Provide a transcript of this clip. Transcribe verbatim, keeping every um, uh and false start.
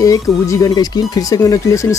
एक वुजी गन का स्किन, फिर से कंग्रेचुलेशन।